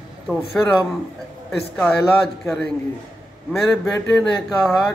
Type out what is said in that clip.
तो फिर हम इसका इलाज करेंगे। मेरे बेटे ने कहा।